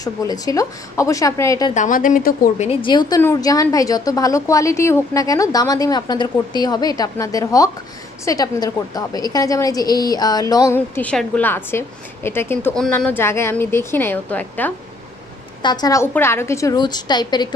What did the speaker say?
বলেছিল। অবশ্যই আপনারা এটার দামাদামি তো করবেনই, যেহেতু নূরজাহান ভাই যত ভালো কোয়ালিটি হোক না কেন দামাদামি আপনাদের করতেই হবে, এটা আপনাদের হক, সো এটা আপনাদের করতে হবে। এখানে যেমন এই যে এই লং টি শার্টগুলো আছে, এটা কিন্তু অন্যান্য জায়গায় আমি দেখি নাই অত একটা। তাছাড়া উপরে আরও কিছু রুচ টাইপের একটু।